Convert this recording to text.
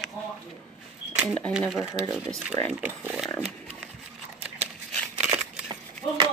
And I never heard of this brand before.